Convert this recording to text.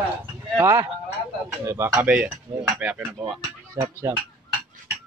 Ah, Bawa KB ya. HP-HP na bawa. Siap, siap.